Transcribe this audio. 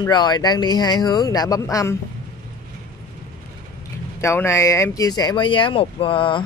Rồi đang đi hai hướng đã bấm âm. Chậu này em chia sẻ với giá một.